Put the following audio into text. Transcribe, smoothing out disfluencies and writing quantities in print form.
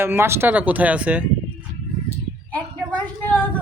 মাস্টাররা কোথায় আছে? একটা মাস্টার।